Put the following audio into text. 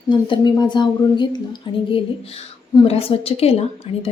नंतर मी माझं आवरून घेतलं आणि गेले, उंबरा स्वच्छ केला आणि.